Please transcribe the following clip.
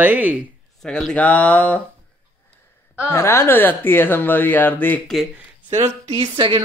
भाई शकल दिखाओ। हैरान हो जाती है संभव यार देख के। सिर्फ 30 सेकंड।